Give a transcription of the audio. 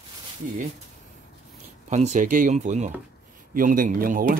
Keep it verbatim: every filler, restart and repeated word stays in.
咦？噴射機咁款喎，用定唔用好咧？